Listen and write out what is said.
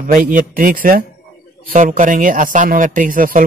भाई ये ट्रिक से सॉल्व करेंगे, आसान होगा ट्रिक से सॉल्व।